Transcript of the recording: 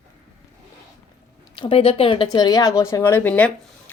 അപ്പോൾ ഇതൊക്കെയാണ് കേട്ടോ ചെറിയ ആഘോഷങ്ങൾ. പിന്നെ